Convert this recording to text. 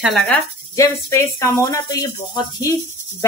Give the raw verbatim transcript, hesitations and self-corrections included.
अच्छा लगा। जब स्पेस कम हो ना तो ये बहुत ही।